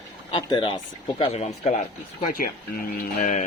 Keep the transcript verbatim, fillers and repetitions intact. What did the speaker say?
A teraz pokażę Wam skalarki. Słuchajcie, mm, e,